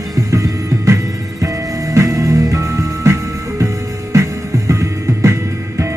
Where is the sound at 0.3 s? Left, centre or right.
Right.